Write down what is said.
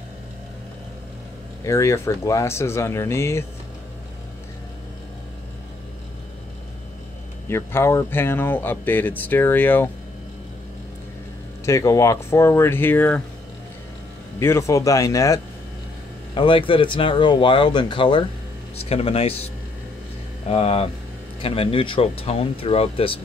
Area for glasses underneath. Your power panel, updated stereo. Take a walk forward here. Beautiful dinette. I like that it's not real wild in color. It's kind of a nice, kind of a neutral tone throughout this.